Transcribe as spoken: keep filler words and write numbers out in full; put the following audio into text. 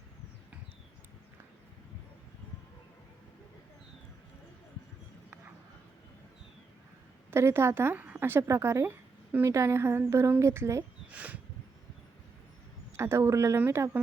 तर इथं आता अशा प्रकारे मीठ आणि हळद भरून घेतले. आता उरलेलं मीठ आपण.